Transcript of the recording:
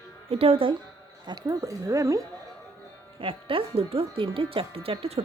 এটাও তাই একইভাবে আমি একটা, দুটো, তিনটে, চারটে, চারটে ছোটো।